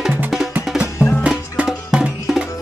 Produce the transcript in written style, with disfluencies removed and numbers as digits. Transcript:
And tonight's gonna be.